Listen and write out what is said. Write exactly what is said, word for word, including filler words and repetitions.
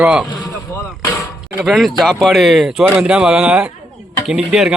எங்கள் ஃப்ரெண்ட்ஸ், சாப்பாடு சோறு வந்துட்டா வராங்க, கிண்டிக்கிட்டே இருக்காங்க.